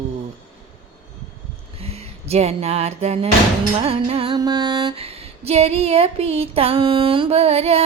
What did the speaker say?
ಜನಾರ್ದನ ನಿಮ್ಮ ನಾಮ ಜರಿಯ ಪೀತಾಂಬರ.